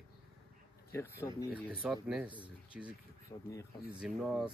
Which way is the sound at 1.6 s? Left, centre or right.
Centre.